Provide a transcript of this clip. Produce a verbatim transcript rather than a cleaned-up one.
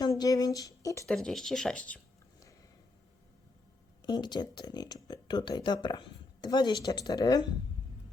dziewięć i czterdzieści sześć. I gdzie te liczby? Tutaj, dobra. dwadzieścia cztery.